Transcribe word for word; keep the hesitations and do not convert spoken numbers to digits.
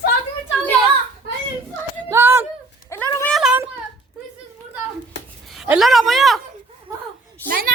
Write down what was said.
Saatimi çalıyor. Hayır, saatimi Lan! Eller havaya lan! Hırsız buradan. Eller havaya! Ben.